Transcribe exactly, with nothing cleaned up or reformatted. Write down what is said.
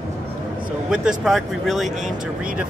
So with this product, we really aim to redefine